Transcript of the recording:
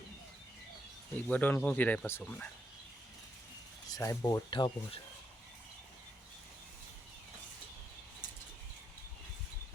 อีกบ่โดนคงสิได้ผสมนะ สายโบสถ์เท่าโบสถ์